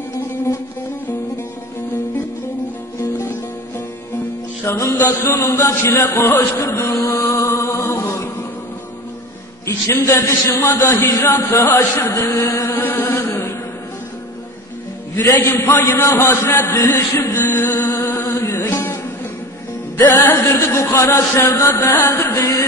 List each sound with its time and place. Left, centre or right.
4.6 s a man's voice: left
5.5 s a sound: left
5.9 s music: left
9.7 s a man's voice: left
10.8 s a sound: left
11.2 s a man's voice: left
12.5 s chant: left
15.4 s a man's voice: left
17.4 s music: left
20.2 s a man's voice: left
21.7 s a man's voice: left